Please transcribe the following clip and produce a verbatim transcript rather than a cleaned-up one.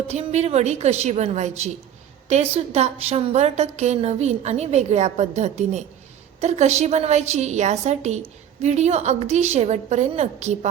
कोथिंबीर वडी कशी बनवायची ते सुद्धा शंभर टक्के नवीन आणि वेगळ्या पद्धतीने. तर कशी बनवायची यासाठी व्हिडिओ अगदी शेवटपर्यंत नक्की पहा.